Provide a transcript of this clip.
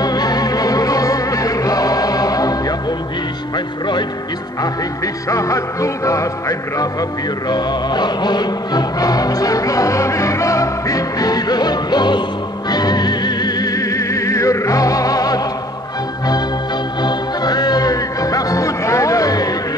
Liebe und Lust, Pirat. Ja, um dich, mein Freund, ist's eigentlich schad, du warst ein braver Pirat. Jawohl, du warst ein braver Pirat. Mit Liebe und Lust, Pirat. Hey, mach's gut, Frederik.